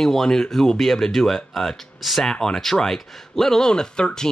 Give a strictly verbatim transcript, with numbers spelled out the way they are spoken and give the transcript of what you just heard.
Anyone who, who will be able to do a, a sat on a trike, let alone a thirteen.